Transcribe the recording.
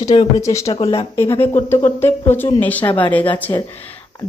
সেটার উপরে চেষ্টা করলাম। এভাবে করতে করতে প্রচুর নেশা বাড়ে গাছের।